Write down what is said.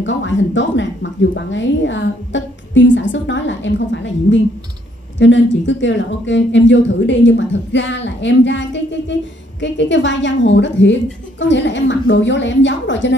Có ngoại hình tốt nè, mặc dù bạn ấy team sản xuất nói là em không phải là diễn viên, cho nên chị cứ kêu là ok em vô thử đi, nhưng mà thực ra là em ra cái vai giang hồ đó thiệt, có nghĩa là em mặc đồ vô là em giống rồi, cho nên.